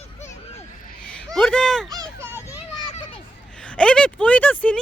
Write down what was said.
Burada. En sevdiğim arkadaş. Evet, boyu da senin.